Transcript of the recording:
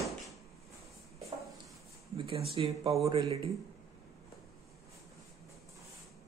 We can see a power LED.